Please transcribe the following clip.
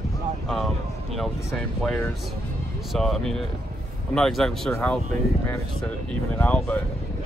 You know, with the same players. So, I mean, I'm not exactly sure how they managed to even it out, but